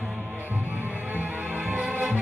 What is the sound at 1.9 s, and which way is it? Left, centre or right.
Music, right.